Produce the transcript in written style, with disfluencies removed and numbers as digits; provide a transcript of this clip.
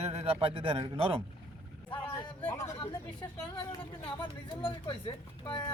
এটা পাইতে দেন, এটা কি নরম? আপনি বিশ্বাস করেন না, আমার নিজের লোকে কইছে।